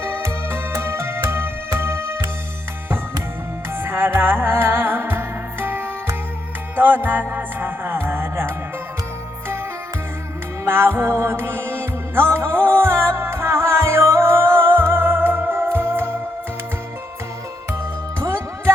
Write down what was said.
보낸 사람 떠난 사람 마음이 너무 아파요.